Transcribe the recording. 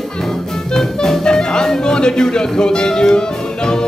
I'm gonna do the cooking, you know.